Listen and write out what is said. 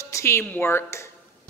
Teamwork.